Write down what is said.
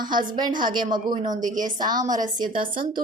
Husband ಹಾಗೆ ಮಗುವಿನೊಂದಿಗೆ ಸಾಮರಸ್ಯದ.